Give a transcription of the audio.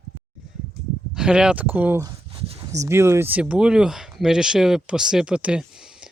Грядку з білою цибулею ми вирішили посипати.